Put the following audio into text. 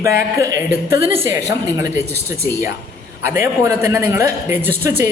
Back എടുത്തതിന് ശേഷം നിങ്ങൾ രജിസ്റ്റർ ചെയ്യുക. അതേപോലെ തന്നെ നിങ്ങൾ രജിസ്റ്റർ.